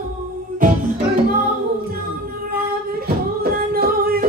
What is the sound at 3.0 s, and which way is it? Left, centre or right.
Music, right.